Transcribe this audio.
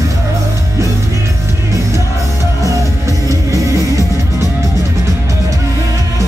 You give me company.